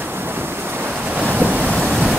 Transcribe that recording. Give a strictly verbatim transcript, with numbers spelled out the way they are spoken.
(no speech)